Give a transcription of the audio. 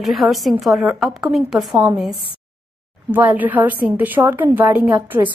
Rehearsing for her upcoming performance. While rehearsing, the Shotgun Wedding actress